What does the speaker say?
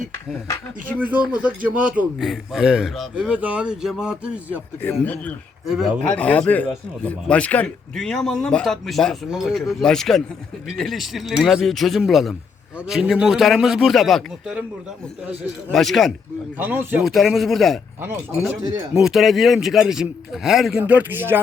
İkimiz olmasak cemaat olmuyor. Evet. Evet abi, cemaati biz yaptık yani. Ne diyorsun? Evet. Abi, başkan, Dünya malına mı tatmış diyorsun baba köy? Başkan Bir eleştirileri buna bir çözüm bulalım. Şimdi muhtarımız burada bak. Muhtarım burada. Muhtara seslen. Başkan, Anons yap. muhtarımız burada. Anons. Muhtara diyelim ki kardeşim her gün 4 kişi.